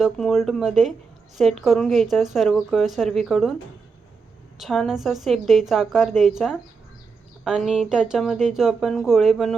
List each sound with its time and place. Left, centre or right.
0.0 s a woman's voice: centre
4.5 s a woman's voice: centre